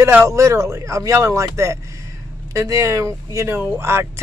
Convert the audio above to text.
Literally, I'm yelling like that. And then, I